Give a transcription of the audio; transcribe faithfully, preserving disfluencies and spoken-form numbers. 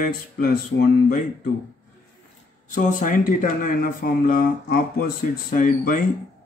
X plus one by two. So sine டீட்டானா என்ன formula? Opposite side by.